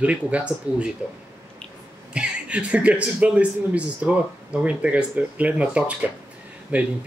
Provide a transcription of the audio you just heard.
Дори когато са положителни. Така че това наистина ми се струва много интересна гледна точка на един.